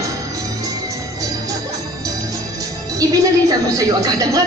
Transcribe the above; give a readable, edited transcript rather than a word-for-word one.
Ibinalita ko sa iyo agad ang